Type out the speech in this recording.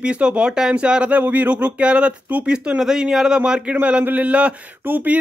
Piece तो बहुत time से आ रहा था, वो भी रुक रुक के आ रहा था। 2 पीस तो नजर ही नहीं आ रहा था मार्केट में। अल्हम्दुलिल्लाह 2 पीस।